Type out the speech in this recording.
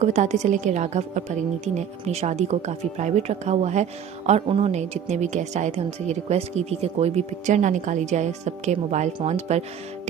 बताते चले कि राघव और परिणीति ने अपनी शादी को काफ़ी प्राइवेट रखा हुआ है और उन्होंने जितने भी गेस्ट आए थे उनसे ये रिक्वेस्ट की थी कि कोई भी पिक्चर ना निकाली जाए, सबके मोबाइल फ़ोन्स पर।